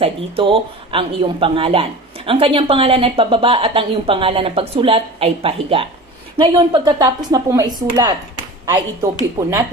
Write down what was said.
Dito ang iyong pangalan. Ang kanyang pangalan ay pababa at ang iyong pangalan na pagsulat ay pahiga. Ngayon, pagkatapos na po maisulat, ay itupi po natin.